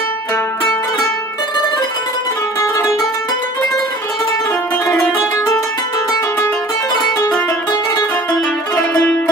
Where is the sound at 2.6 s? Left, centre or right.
Left.